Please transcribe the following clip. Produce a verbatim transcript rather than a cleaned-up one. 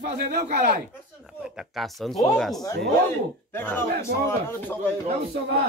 Fazer não, caralho. Tá caçando fogaceiro. Fogo? Pega lá o som lá, pega o som lá. Pega o som lá.